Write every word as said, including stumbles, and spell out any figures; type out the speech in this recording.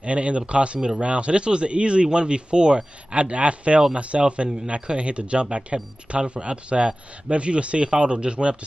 And it ended up costing me the round. So this was the easy one v four. I, I failed myself and, and I couldn't hit the jump. I kept coming from upside. But if you can see, if I would have just went up the